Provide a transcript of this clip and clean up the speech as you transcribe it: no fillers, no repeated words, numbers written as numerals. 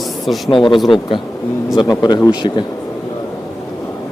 Це ж нова розробка, зерноперегрузчики.